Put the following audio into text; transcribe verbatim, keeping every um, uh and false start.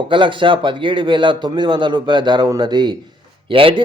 ఒక లక్ష పదిహేడు వేల తొమ్మిది వందల రూపాయల ధర ఉన్నది. ఎయిటీన్.